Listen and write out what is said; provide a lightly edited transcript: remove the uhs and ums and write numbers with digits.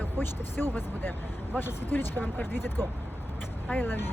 Хочете, все у вас буде. Ваша Світулечка вам каже, дивіться тако. I love you.